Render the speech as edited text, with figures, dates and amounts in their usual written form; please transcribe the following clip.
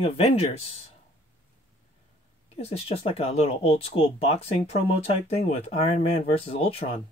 Avengers. I guess it's just like a little old school boxing promo type thing with Iron Man versus Ultron.